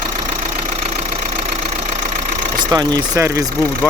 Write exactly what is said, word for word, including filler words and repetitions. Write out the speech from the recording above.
Останній сервіс був.